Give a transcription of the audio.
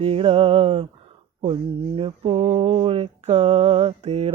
പൊന്നുപോലെ കാത്തിടാം.